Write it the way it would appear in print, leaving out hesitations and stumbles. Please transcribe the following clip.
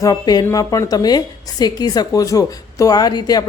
અથવા પેનમાં પણ તમે શેકી શકો છો. તો આ રીતે આપણે.